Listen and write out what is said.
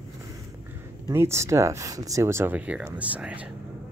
Neat stuff. Let's see what's over here on the side.